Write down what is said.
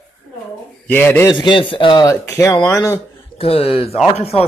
No. Yeah, it is against Carolina, because Arkansas.